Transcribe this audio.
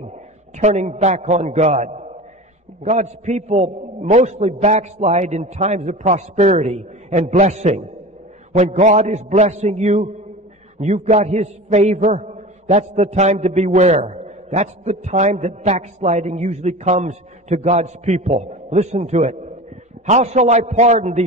Turning back on God. God's people mostly backslide in times of prosperity and blessing. When God is blessing you, you've got His favor, that's the time to beware. That's the time that backsliding usually comes to God's people. Listen to it. How shall I pardon thee?